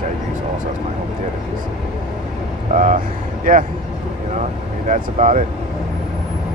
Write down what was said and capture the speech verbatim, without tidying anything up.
I use also as my home theater. Uh, yeah, you know, I mean, that's about it.